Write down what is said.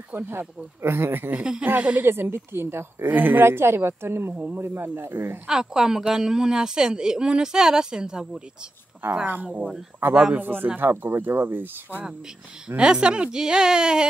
Ko ntabwo nigeze mbitindaho. Muracyari bato, nimuhumure, Imana. Ah, kwa muganga umuntu yasenze, umuntu se yarasenze abura iki? Uzamubona. Ababivuze ntabwo bajya babeshya. Wapi. Ese mugiye hehe?